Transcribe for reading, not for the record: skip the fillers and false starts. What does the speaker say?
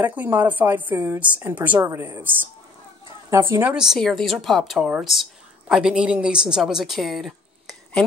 Genetically modified foods and preservatives. Now, if you notice here, these are Pop-Tarts. I've been eating these since I was a kid. And